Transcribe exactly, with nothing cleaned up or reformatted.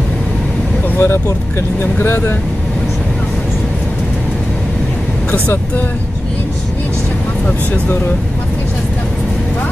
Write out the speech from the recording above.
В аэропорт Калининграда. Красота. Вообще здорово.